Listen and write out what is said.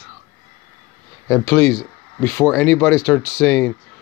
And please, before anybody starts saying,